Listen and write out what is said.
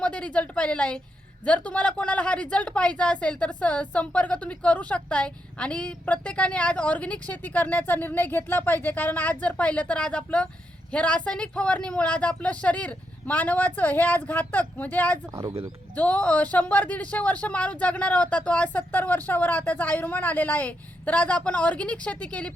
मध्ये रिझल्ट पाहिलेला आहे. जर तुम्हाला कोणाला हा रिझल्ट पाहायचा असेल तर संपर्क तुम्ही करू शकताय आणि प्रत्येकाने आज ऑर्गॅनिक शेती करण्याचा निर्णय घेतला पाहिजे, कारण आज जर पाहिलं तर आज आपलं हे रासायनिक फवारणीमुळे आज आपलं शरीर मानवाचं हे आज घातक, म्हणजे आज आरोग्य धोके. जो 100-150 वर्ष माणूस जगणारा होता तो आज 70 वर्षावर त्याचं आयुर्मान आलेला आहे. तर आज आपण ऑर्गॅनिक शेती केली.